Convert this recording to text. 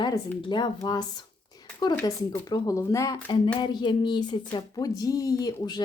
Березень для вас. Коротесенько про головне, енергія місяця, події уже.